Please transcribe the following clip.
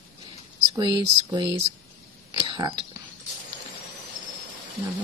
Squeeze, squeeze, cut. Another